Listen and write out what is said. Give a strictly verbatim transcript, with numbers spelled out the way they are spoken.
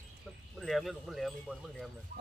มันมันแหลมเนี่ยลูกมันแหลมมีบอลมันแหลมนะ